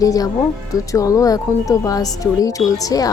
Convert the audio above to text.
যাব। তো চলো, এখন তো বাস জোরেই চলছে।